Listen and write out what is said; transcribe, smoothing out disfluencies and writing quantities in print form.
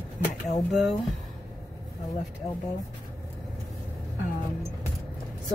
My elbow, my left elbow. So